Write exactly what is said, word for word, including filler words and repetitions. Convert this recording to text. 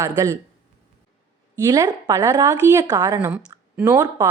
இலர் பலராகிய காரணம் நோற்பார்.